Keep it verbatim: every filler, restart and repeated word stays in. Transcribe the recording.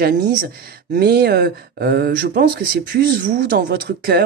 Mise, mais euh, euh, je pense que c'est plus vous dans votre cœur.